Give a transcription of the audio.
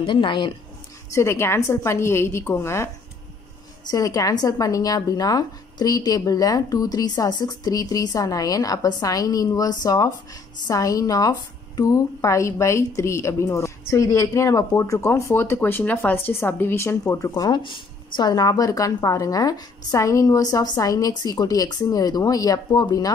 வந்து 9. ஸோ இதை கேன்சல் பண்ணி எழுதிக்கோங்க. ஸோ இதை கேன்சல் பண்ணிங்க அப்படின்னா 3 டேபிளில் 2 3 are 6, 3 3 are 9. அப்போ sine inverse of sine of 2 pi by 3 அப்படின்னு வரும். ஸோ இது ஏற்கனவே நம்ம போட்டிருக்கோம். ஃபோர்த்து கொஷினில் ஃபஸ்ட்டு சப்டிவிஷன் போட்டிருக்கோம். ஸோ அது ஞாபகம் இருக்கான்னு பாருங்கள். Sine inverse of sine x equal to எக்ஸ்ன்னு எழுதுவோம். எப்போ அப்படின்னா